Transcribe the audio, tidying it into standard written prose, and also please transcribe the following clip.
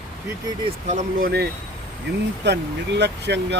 TTD స్థలంలోనే ఇంత నిర్లక్ష్యంగా.